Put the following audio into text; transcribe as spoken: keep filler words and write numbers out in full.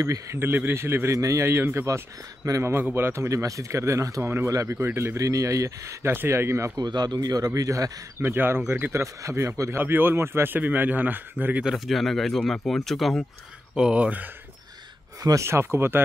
भी डिलीवरी शिलीवरी नहीं आई है उनके पास। मैंने मामा को बोला था मुझे मैसेज कर देना, तो मामा ने बोला अभी कोई डिलीवरी नहीं आई है, जैसे ही आएगी मैं आपको बता दूंगी। और अभी जो है मैं जा रहा हूँ घर की तरफ, अभी आपको दिखा, अभी ऑलमोस्ट वैसे भी मैं जो है ना घर की तरफ जो है ना गाइस वो मैं पहुँच चुका हूँ। और बस आपको पता है।